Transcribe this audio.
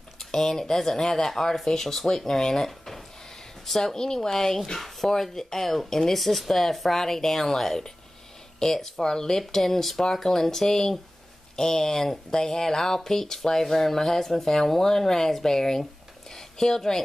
And it doesn't have that artificial sweetener in it. So anyway, for the, oh, and this is the Friday download. It's for Lipton Sparkling Tea, and they had all peach flavor, and my husband found one raspberry. He'll drink.